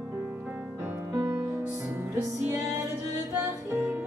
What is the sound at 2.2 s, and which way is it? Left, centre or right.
Music, right.